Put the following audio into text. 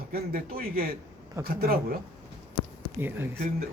바뀌었는데 또 이게 같더라고요. 예, 알겠습니다. 그런데.